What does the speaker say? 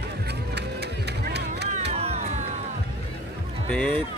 Peb.